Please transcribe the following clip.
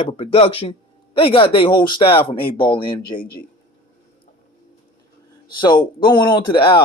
Of production, they got their whole style from 8Ball and MJG. So going on to the